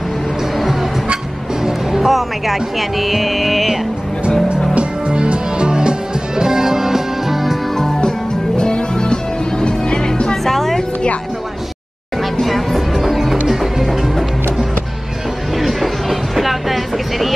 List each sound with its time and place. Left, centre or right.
1.6 s speech: centre
4.7 s music: right; by 7.5 s centre
7.7 s music: centre
10.3 s music: centre
12.2 s music: centre
15.5 s vehicle: centre